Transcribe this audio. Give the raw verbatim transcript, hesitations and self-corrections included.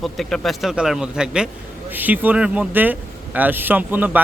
প্রত্যেকটা প্যাস্টেল কালারের মধ্যে থাকবে, শিফনের মধ্যে সম্পূর্ণ।